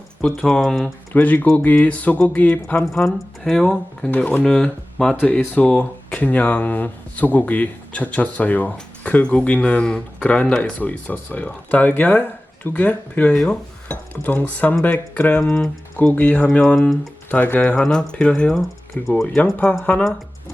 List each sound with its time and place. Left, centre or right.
0.2 s speech: centre
1.1 s speech: left
2.8 s speech: centre
4.1 s speech: centre
13.3 s speech: centre
13.8 s speech: left
15.4 s speech: centre
16.1 s speech: left; by 19.4 s centre
19.8 s speech: centre